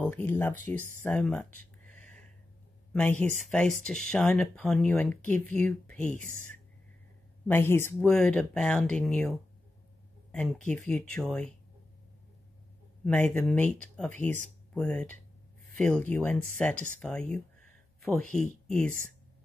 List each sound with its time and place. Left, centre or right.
0.0 s speech: centre
1.9 s a sound: centre
2.9 s speech: centre
6.2 s speech: right
7.4 s speech: centre
13.0 s speech: centre
16.7 s speech: right
17.0 s speech: centre